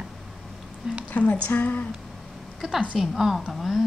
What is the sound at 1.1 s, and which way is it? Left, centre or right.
Speech, left.